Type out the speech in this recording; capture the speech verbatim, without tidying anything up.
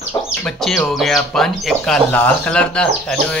बच्चे हो गया पंज, एक आ लाल कलर दा।